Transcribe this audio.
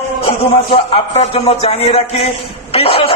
শুধুমাত্র আপনার জন্য জানিয়ে রাখি, বিশ্ব।